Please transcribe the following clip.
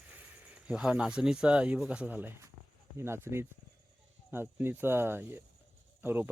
हा नाचणीचा ही बघ कसा झाला आहे. ही नाचणीचा रोप.